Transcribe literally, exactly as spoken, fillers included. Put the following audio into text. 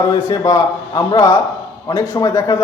রয়েছে বা আমরা অনেক সময় দেখা যায়।